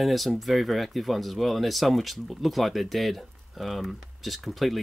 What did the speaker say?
And there's some very, very active ones as well. And there's some which look like they're dead, just completely.